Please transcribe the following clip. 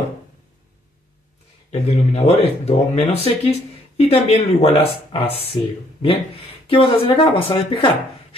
El denominador es 2 menos x y también lo igualás a 0. Bien, ¿qué vas a hacer acá? Vas a despejar.